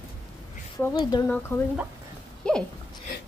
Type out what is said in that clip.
Probably they're not coming back. Yay.